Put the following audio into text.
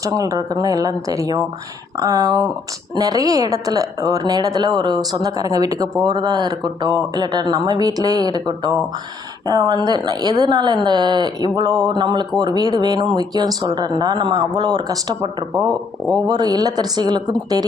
கஷ்டங்கள் இருக்குதுன்னு எல்லாம் தெரியும். நிறைய இடத்துல ஒரு இடத்துல ஒரு சொந்தக்காரங்க வீட்டுக்கு போகிறதா இருக்கட்டும், இல்லாட்டா நம்ம வீட்டிலே இருக்கட்டும், வந்து எதனால இந்த இவ்வளோ நம்மளுக்கு ஒரு வீடு வேணும் முக்கியம்னு சொல்கிறேன்னா, நம்ம அவ்வளோ ஒரு கஷ்டப்பட்டிருப்போம். ஒவ்வொரு இல்லத்தரசிகளுக்கும் தெரியும்.